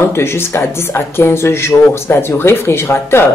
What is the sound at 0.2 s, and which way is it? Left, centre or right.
Speech, left.